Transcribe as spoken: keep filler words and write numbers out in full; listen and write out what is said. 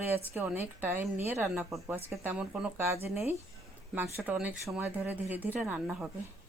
আজকে অনেক টাইম নিয়ে রান্না করব। আজকে তেমন কোনো কাজ নেই, মাংসটা অনেক সময় ধরে ধীরে ধীরে রান্না হবে।